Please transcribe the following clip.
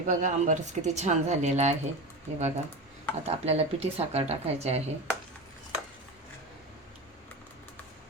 बघा, आंबारस किती छान झालेला आहे. हे बघा, आता आपल्याला पिठी साखर टाकायची आहे.